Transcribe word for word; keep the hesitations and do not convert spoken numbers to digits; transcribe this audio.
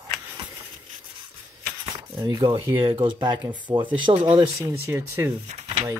And we go here, it goes back and forth. It shows other scenes here too, like.